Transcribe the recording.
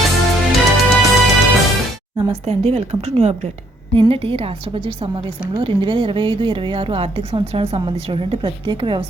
నమస్తే అండి, welcome to new update. నిన్నటి రాష్ట్ర బడ్జెట్ సమావేశంలో 2025-26 ఆర్థిక సంవత్సరానికి సంబంధించినటువంటి ప్రత్యేక వ్యవసాయ